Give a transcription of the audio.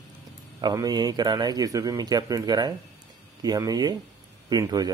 अब हमें यही कराना है कि SOP में क्या प्रिंट कराएं कि हमें ये प्रिंट हो जाए।